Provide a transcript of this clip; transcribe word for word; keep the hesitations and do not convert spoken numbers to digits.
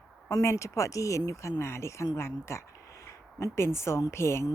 บ่แม่นเฉพาะที่เห็นอยู่ข้างหน้าเดะข้างหลังกะ มันเป็นสองแผง.